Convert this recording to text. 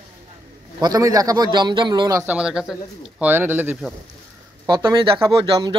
প্রথমেই দেখাবো জমজম লোন আছে আমাদের কাছে, হয় না ঢেলে দিব সব। প্রথমেই দেখাবো জমজম।